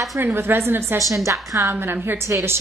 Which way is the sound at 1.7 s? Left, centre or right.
Right.